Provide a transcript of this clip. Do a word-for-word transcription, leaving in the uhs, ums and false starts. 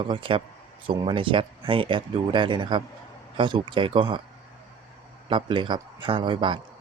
ก็แคปส่งมาในแชทให้แอดดูได้เลยนะครับ ถ้าถูกใจก็รับเลยครับ ห้าร้อย บาท